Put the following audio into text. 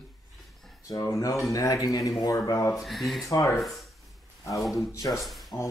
So no nagging anymore about being tired. I will do chest only.